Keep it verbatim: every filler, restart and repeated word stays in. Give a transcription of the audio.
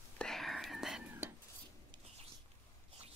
There, and then.